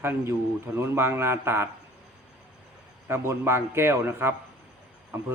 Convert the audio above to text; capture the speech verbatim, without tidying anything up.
ท่านอยู่ถนนบางนาตราด ตำบลบางแก้วนะครับ อำเภอ